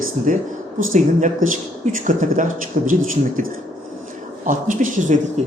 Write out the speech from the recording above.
Bu sayının yaklaşık 3 katına kadar çıkabileceği düşünülmektedir. 65 yaş üzerindeki.